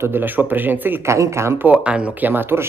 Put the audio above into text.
Della sua presenza in campo hanno chiamato.